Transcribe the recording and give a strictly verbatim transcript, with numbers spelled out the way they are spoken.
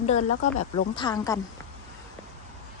เดินแล้วก็แบบหลงทางกัน